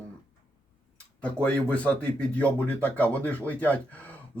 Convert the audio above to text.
Такої висоти підйому літака. Вони ж летять.